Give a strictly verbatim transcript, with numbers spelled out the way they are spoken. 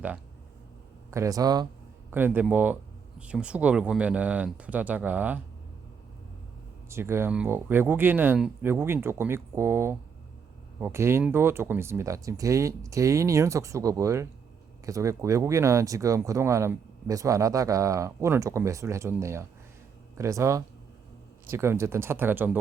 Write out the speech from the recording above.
그래서 그런데 뭐 지금 수급을 보면은 투자자가 지금 뭐 외국인은 외국인 조금 있고 뭐 개인도 조금 있습니다. 지금 개인 개인이 연속 수급을 계속했고 외국인은 지금 그동안은 매수 안 하다가 오늘 조금 매수를 해줬네요. 그래서 지금 어쨌든 차트가 좀.